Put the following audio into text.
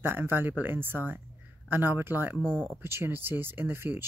that invaluable insight, and I would like more opportunities in the future.